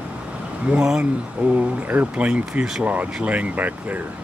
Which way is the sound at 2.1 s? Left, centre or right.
Right.